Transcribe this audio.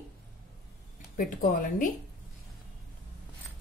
పెట్టుకోవాలండి.